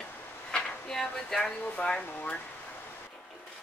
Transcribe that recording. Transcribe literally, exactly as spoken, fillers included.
Yeah, but Daddy will buy more.